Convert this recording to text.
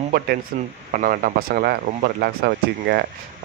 ரொம்ப டென்ஷன் பண்ண வேண்டாம் பசங்களை, ரொம்ப ரிலாக்ஸாக வச்சுக்கோங்க.